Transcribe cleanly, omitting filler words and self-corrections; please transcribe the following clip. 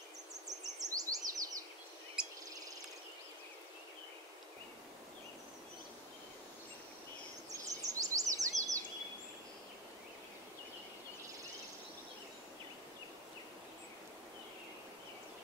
(no speech)